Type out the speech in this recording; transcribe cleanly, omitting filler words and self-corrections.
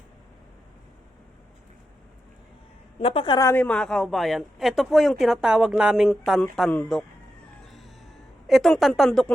Napakarami mga kababayan. Ito po yung tinatawag naming tantandok. Itong tantandok.